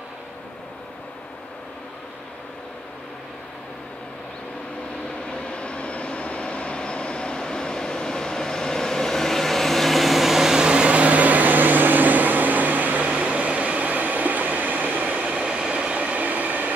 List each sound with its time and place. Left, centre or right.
5.3 s vehicle: left; by 15.4 s right
15.4 s train: centre; by 16.7 s right